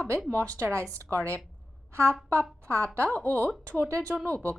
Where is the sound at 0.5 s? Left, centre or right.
Right.